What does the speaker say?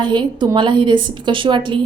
आहे. तुम्हाला ही रेसिपी कशी वाटली?